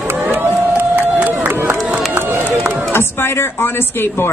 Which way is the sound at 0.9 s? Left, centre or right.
Right.